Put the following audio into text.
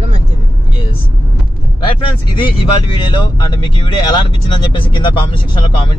మంచిది. Yes right friends, ఇది ఇవాళ వీడియోలో. అండ్ మీకు ఈ వీడియో ఎలా అనిపించింది అని చెప్పేసి కింద కామెంట్ సెక్షన్ లో కామెంట్.